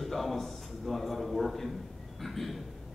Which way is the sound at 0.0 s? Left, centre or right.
Centre.